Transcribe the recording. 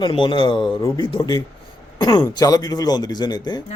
And మోన ruby తోటి చాలా బ్యూటిఫుల్గా ఉంది డిజైన్ అయితే.